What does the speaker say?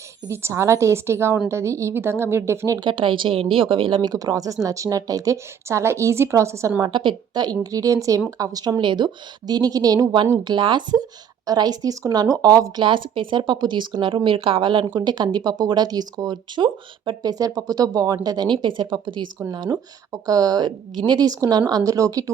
ఇది చాలా టేస్టీగా ఉంటుంది. ఈ విధంగా మీరు డెఫినెట్గా ట్రై చేయండి. ఒకవేళ మీకు ప్రాసెస్ నచ్చినట్టయితే. చాలా ఈజీ ప్రాసెస్ అనమాట. పెద్ద ఇంగ్రీడియంట్స్ ఏం అవసరం లేదు. దీనికి నేను 1 గ్లాస్ రైస్ తీసుకున్నాను, హాఫ్ గ్లాస్ పెసరపప్పు తీసుకున్నారు. మీరు కావాలనుకుంటే కందిపప్పు కూడా తీసుకోవచ్చు, బట్ పెసరపప్పుతో బాగుంటుందని పెసరపప్పు తీసుకున్నాను. ఒక గిన్నె తీసుకున్నాను, అందులోకి 2